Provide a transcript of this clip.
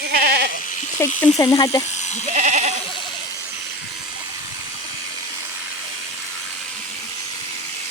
Çektim seni hadi.